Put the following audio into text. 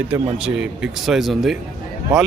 అయితే మంచి big size ఉంది. పాలు.